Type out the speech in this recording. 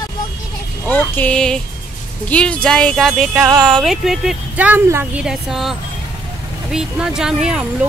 Okay, गिर जाएगा बेटा। Wait, wait, wait, जाम लागिरहेछ। अभी इतना जाम है, हम लोग।